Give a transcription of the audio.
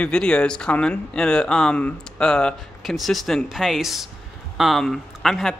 Videos coming at a consistent pace. I'm happy.